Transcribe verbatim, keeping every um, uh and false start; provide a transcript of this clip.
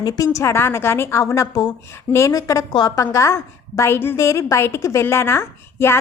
కనిపించాడా అనగానే, అవునప్పు, నేను ఇక్కడ కోపంగా బయలుదేరి బయటికి వెళ్ళానా?